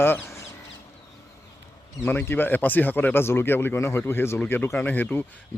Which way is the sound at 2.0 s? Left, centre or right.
Left.